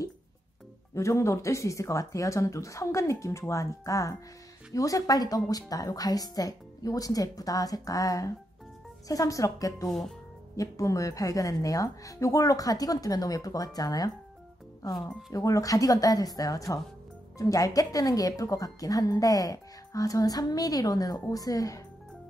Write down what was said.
요 정도로 뜰 수 있을 것 같아요. 저는 좀 성근 느낌 좋아하니까. 요 색 빨리 떠보고 싶다. 요 갈색. 요거 진짜 예쁘다, 색깔. 새삼스럽게 또 예쁨을 발견했네요. 요걸로 가디건 뜨면 너무 예쁠 것 같지 않아요? 요걸로 가디건 떠야 됐어요, 저. 좀 얇게 뜨는 게 예쁠 것 같긴 한데, 아, 저는 3mm로는 옷을.